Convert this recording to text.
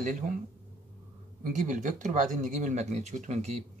نحللهم ونجيب ال vector، وبعدين نجيب ال magnitude ونجيب.